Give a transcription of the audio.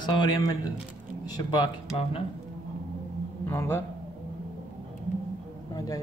أصور يم الشباك، ما هنا منظر ما جاي.